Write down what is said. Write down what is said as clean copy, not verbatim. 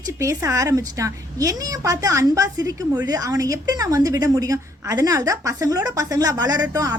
பேச ஆரம்பிச்சிட்டான். என்னையும் பார்த்து அன்பா சிரிக்கும் பொழுது அவனை எப்படி நான் வந்து விட முடியும்? அதனால தான் பசங்களோட பசங்களா வளரட்டும்.